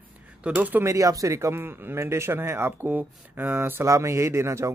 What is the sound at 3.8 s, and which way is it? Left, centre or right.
Speech, right.